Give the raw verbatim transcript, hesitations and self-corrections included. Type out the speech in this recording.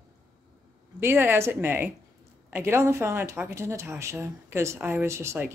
Be that as it may, I get on the phone, I'm talking to Natasha, because I was just like,